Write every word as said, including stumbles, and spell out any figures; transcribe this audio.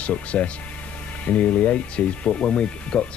Success in the early eighties, but when we got to